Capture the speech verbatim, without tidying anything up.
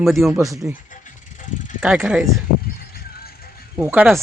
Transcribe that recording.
मध्ये येऊन बसतोय. काय करायचं? उकाडा.